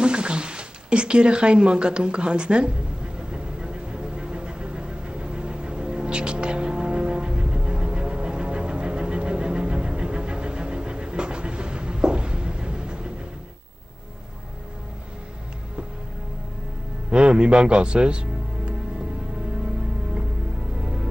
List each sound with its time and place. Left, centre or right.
0.0 s speech: right
3.2 s vehicle: right
17.1 s music: right
20.8 s music: right